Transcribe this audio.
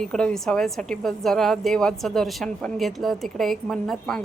इकडं विसावायसाठी बस जरा देवाचं दर्शन पण घेतलं. तिकडे एक मन्नत माग.